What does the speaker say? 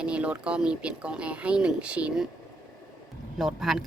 ในรถก็มีเปลี่ยนกรองแอร์ให้ 1 ชิ้น รถผ่าน